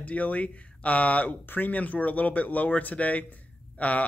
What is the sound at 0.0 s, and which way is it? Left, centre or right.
Speech, left.